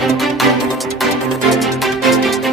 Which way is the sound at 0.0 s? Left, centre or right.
Centre.